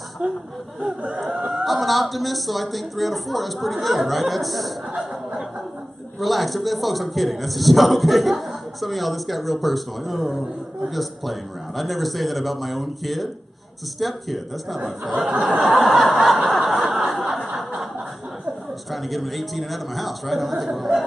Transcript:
I'm an optimist, so I think 3 out of 4, that's pretty good, right? That's, relax. Folks, I'm kidding. That's a joke. Some of y'all, this got real personal. Like, oh, I'm just playing around. I'd never say that about my own kid. It's a step kid. That's not my fault. Just trying to get him to 18 and out of my house, right? I don't think we're all.